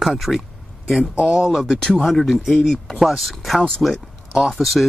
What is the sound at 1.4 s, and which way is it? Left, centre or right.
Speech, centre.